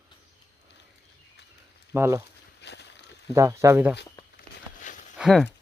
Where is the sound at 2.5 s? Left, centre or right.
Left.